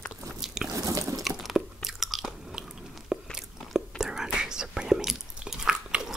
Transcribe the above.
The ranch is super yummy.